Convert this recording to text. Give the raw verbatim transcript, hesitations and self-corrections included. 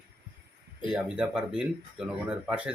এই আবিদা পারভিন জনগণের পাশে।